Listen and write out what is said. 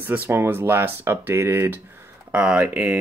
This one was last updated in